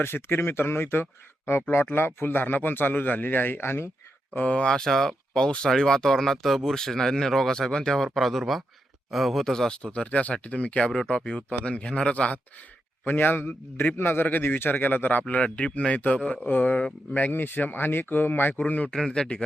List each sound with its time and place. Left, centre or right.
0.0 s speech: left
1.7 s a man's voice: left
4.4 s speech: left
4.6 s speech: centre
7.9 s speech: centre
9.4 s speech: centre; by 12.4 s left
13.1 s a man's voice: left
13.9 s a man's voice: left
14.3 s a man's voice: left
15.4 s speech: left
16.5 s a man's voice: left
18.9 s speech: centre